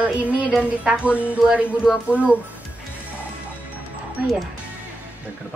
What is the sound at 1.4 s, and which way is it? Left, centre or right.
Music, centre.